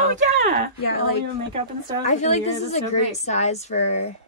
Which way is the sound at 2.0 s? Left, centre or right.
Centre.